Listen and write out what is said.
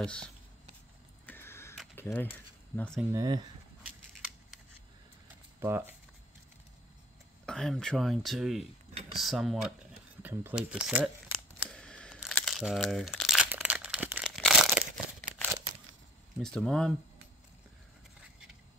Okay, nothing there. But I am trying to somewhat complete the set. So, Mr. Mime.